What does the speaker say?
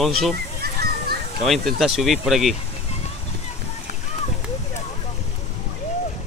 Alfonso, que va a intentar subir por aquí.